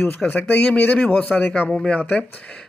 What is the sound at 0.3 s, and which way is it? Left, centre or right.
Speech, left.